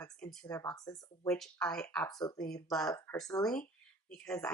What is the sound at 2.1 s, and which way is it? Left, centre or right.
Speech, centre.